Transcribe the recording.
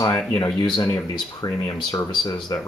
use any of these premium services that